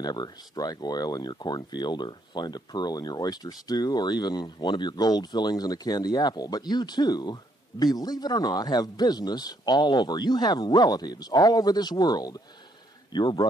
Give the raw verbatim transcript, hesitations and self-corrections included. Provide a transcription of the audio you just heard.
Never strike oil in your cornfield or find a pearl in your oyster stew or even one of your gold fillings in a candy apple. But you, too, believe it or not, have business all over. You have relatives all over this world. Your brother.